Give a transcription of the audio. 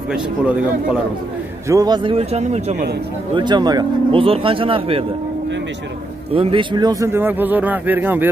Chiqib qoladigan buqalarimiz. Живой vazniga o'lchandimi, o'lchanmadimi? O'lchanmagan. Bozor qancha narx berdi? 15 million. 15 million so'm demak bozor narx bergan.